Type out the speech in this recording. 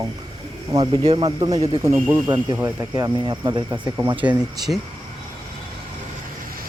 আমার ভিডিওর মাধ্যমে যদি কোনো ভুল ভ্রান্তি হয়ে থাকে, আমি আপনাদের কাছে ক্ষমা চেয়ে নিচ্ছি।